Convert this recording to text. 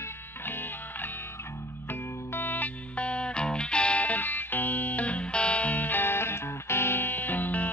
(no speech)